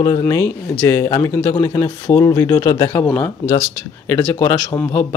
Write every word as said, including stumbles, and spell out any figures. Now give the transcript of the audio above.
বলে নেই যে আমি কিন্তু এখন এখানে ফুল ভিডিওটা দেখাবো না, জাস্ট এটা যে করা সম্ভব।